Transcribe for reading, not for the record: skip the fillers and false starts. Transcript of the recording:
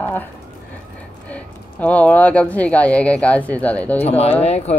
咁好啦，今次架嘢嘅介紹就嚟到呢度啦。同埋咧，佢。